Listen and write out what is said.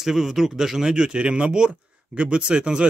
Если вы вдруг даже найдете ремнабор ГБЦ, это называется.